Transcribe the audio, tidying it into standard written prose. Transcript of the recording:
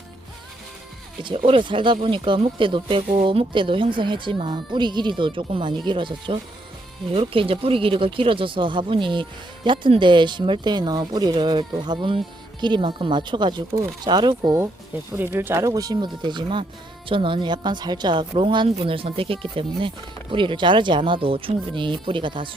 이제 오래 살다 보니까 목대도 빼고 목대도 형성했지만 뿌리 길이도 조금 많이 길어졌죠. 이렇게 이제 뿌리 길이가 길어져서 화분이 얕은데 심을 때에는 뿌리를 또 화분 길이만큼 맞춰가지고 자르고, 뿌리를 자르고 심어도 되지만 저는 약간 살짝 롱한 분을 선택했기 때문에 뿌리를 자르지 않아도 충분히 뿌리가 다